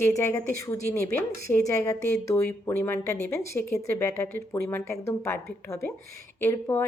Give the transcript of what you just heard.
যে জায়গাতে সুজি নেবেন সেই জায়গাতে দই পরিমাণটা নেবেন, সেক্ষেত্রে ব্যাটারের পরিমাণটা একদম পারফেক্ট হবে। এরপর।